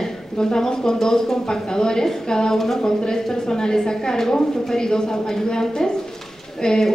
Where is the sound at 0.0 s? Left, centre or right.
Centre.